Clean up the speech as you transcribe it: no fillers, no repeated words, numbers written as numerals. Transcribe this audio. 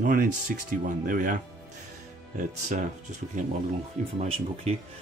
1961, there we are. It's just looking at my little information book here.